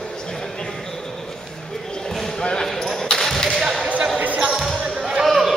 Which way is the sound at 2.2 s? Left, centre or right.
Centre.